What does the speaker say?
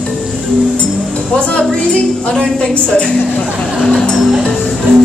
Was I breathing? I don't think so.